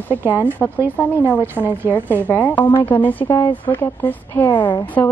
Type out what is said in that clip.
Again, but please let me know which one is your favorite. Oh my goodness, you guys, look at this pair. So